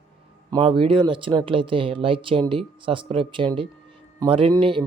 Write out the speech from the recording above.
మా వీడియో నచ్చినట్లయితే లైక్ చేయండి, సబ్స్క్రైబ్ చేయండి. మరిన్ని.